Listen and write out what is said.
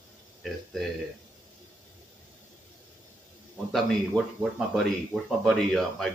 Where's my buddy? Where's my buddy? My